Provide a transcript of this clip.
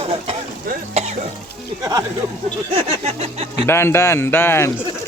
Done, done, done.